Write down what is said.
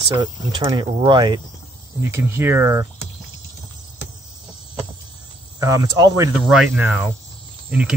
So I'm turning it right, and you can hear it's all the way to the right now, and you can